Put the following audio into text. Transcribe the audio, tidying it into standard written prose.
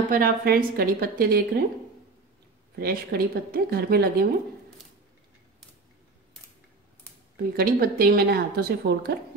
पर आप फ्रेंड्स कड़ी पत्ते देख रहे हैं, फ्रेश कड़ी पत्ते घर में लगे हुए। तो ये कड़ी पत्ते ही मैंने हाथों से फोड़कर।